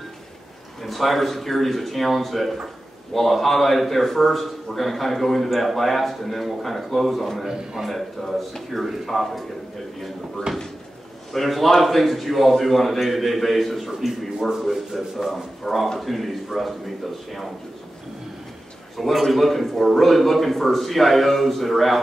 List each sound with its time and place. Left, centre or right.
0.8 s a man's voice: centre
7.4 s speech: centre
7.9 s a man's voice: centre
10.5 s speech: centre
11.3 s a man's voice: centre
18.9 s a man's voice: centre